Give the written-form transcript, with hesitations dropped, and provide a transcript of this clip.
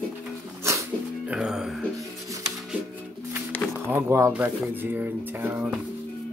Hogwild Records here in town.